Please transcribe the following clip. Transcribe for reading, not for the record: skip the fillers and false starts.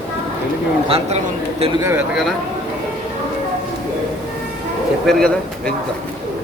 మంత్రం తెలుగా వెతకాల? చెప్పారు కదా, వెతుకుతాం.